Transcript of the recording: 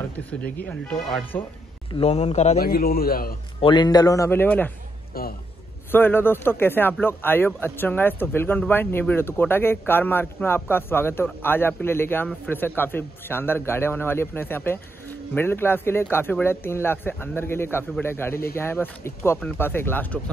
Maruti Suzuki Alto 800 loan वोन करा देंगे? लोन हो जाएगा। All India loan available है। हाँ। सो हेलो दोस्तों, कैसे हैं आप लोग? I hope अच्छे होंगे। तो welcome to my new video. तो कोटा के कार मार्केट में आपका स्वागत है और आज आपके लिए लेके आया मैं फिर से काफ़ी शानदार गाड़ियाँ होने वाली है अपने से यहाँ पे। मिडिल क्लास के लिए काफ़ी बढ़िया, 3 लाख से अंदर के लिए काफ़ी बढ़िया गाड़ी लेके आए हैं। बस इको अपने पास एक लास्ट ऑप्शन।